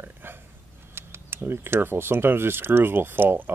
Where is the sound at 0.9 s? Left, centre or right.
Right.